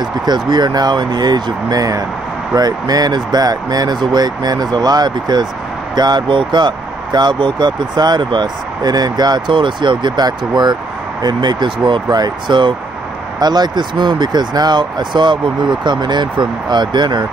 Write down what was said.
Is because we are now in the age of man, right? Man is back, man is awake, man is alive, because God woke up. God woke up inside of us, and then God told us, yo, get back to work and make this world right. So I like this moon because now I saw it when we were coming in from dinner.